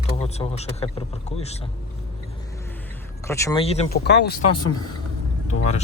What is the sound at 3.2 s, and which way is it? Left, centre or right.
Speech, centre.